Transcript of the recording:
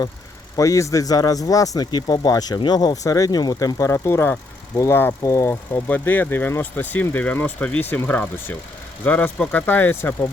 Поїздить зараз власник і побачив. В нього в середньому температура була по ОБД 97-98 градусів. Зараз покатається,